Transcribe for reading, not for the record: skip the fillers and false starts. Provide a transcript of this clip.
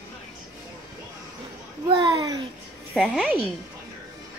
What? Say hey.